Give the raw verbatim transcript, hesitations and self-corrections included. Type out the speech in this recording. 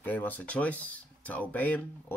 Gave us a choice to obey him or